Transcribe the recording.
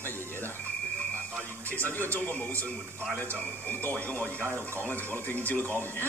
乜嘢嘢啦？啊，其實呢個中國武術門派咧就好多，如果我而家喺度講咧，就講到聽朝都講唔完。